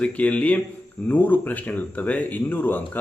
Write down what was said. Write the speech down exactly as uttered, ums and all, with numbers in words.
ಪತ್ರಿಕೆಯಲ್ಲಿ ನೂರು ಪ್ರಶ್ನೆಗಳಿರ್ತವೆ, ಇನ್ನೂರು ಅಂಕ.